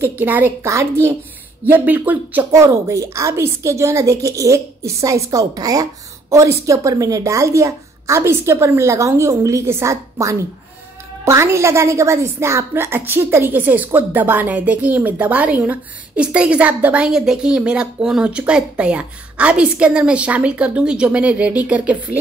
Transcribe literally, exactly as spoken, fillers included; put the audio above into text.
के किनारे काट दिए, ये बिल्कुल चकोर हो गई। अब इसके जो है ना देखिए एक हिस्सा इसका उठाया और इसके ऊपर मैंने डाल दिया। अब इसके ऊपर मैं लगाऊंगी उंगली के साथ पानी। पानी लगाने के बाद इसने आपने अच्छी तरीके से इसको दबाना है। देखिए ये मैं दबा रही हूँ ना, इस तरीके से आप दबाएंगे। देखिए ये मेरा कोन हो चुका है तैयार। अब इसके अंदर मैं शामिल कर दूंगी जो मैंने रेडी करके फिलिंग।